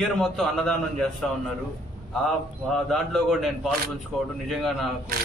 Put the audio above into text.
Year మొత్తం అన్నదానం చేస్తూ ఉన్నారు. ఆ దాంట్లో కూడా నేను పాలు పంచుకోవడం నిజంగా నాకు.